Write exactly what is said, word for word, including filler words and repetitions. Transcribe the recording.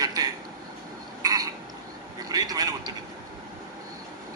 అంటే విపరీతమైన ఒత్తిడి ఉంది.